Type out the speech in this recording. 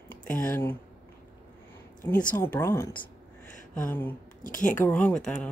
And I mean, it's all bronze. You can't go wrong with that.